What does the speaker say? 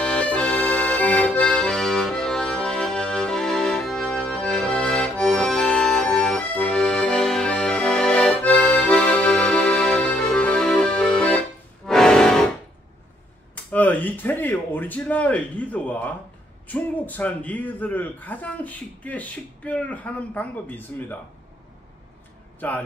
이태리 오리지널 리드와 중국산 리드를 가장 쉽게 식별하는 방법이 있습니다. 자,